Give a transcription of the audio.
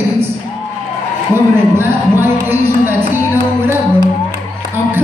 Whether they're black, white, Asian, Latino, whatever. I'm